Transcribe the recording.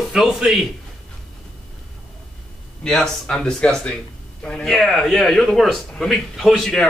Filthy. Yes, I'm disgusting. Yeah, you're the worst. Let me hose you down.